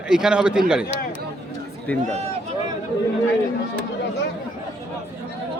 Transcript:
এইখানে হবে তিন গাড়ি, তিন গাড়ি।